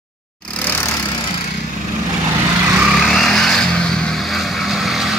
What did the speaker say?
(no speech)